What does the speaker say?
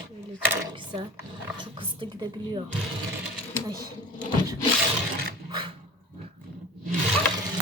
Böyle çok güzel. Çok hızlı gidebiliyor. Ay.